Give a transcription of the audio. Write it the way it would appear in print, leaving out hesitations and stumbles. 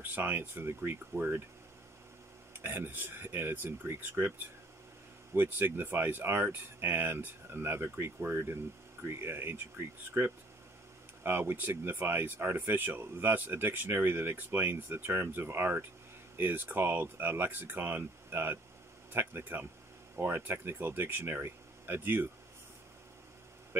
Science from the Greek word, and it's in Greek script, which signifies art, and another Greek word in ancient Greek script, which signifies artificial. Thus, a dictionary that explains the terms of art is called a lexicon technicum, or a technical dictionary. Adieu.